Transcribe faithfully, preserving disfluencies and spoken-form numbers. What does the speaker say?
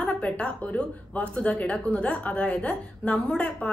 പ്രധാനപ്പെട്ട ഒരു വസ്തുത കിടക്കുന്നത്. അതായത് നമ്മുടെ